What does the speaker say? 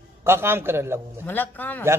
का काम करन लगो मैं? मतलब काम है।